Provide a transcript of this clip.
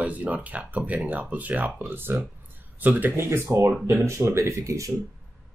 You're not comparing apples to apples. So the technique is called dimensional verification.